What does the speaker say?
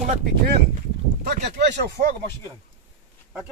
Moleque pequeno. Tá aqui, aqui vai ser o fogo, mostra grande. Aqui.